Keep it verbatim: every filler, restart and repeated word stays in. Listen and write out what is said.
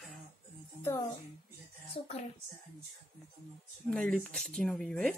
To cukr. Nejlíp třtinový, viď?